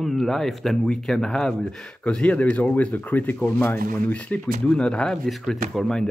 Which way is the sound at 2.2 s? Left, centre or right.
Left.